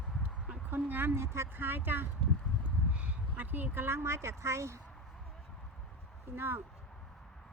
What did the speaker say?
คนงามเนี่ยทักทายจ้า มาที่กำลังมาจากไทย พี่น้อง